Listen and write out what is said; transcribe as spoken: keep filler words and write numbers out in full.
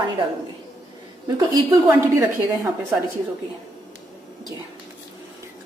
पानी डालूंगी। बिल्कुल इक्वल क्वांटिटी रखिएगा यहाँ पे सारी चीजों की। ये।